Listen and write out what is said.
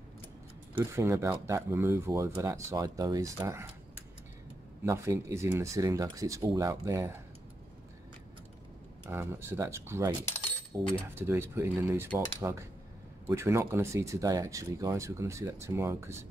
Good thing about that removal over that side though is that nothing is in the cylinder because it's all out there. So that's great. All we have to do is put in the new spark plug, which we're not going to see today actually, guys. We're going to see that tomorrow because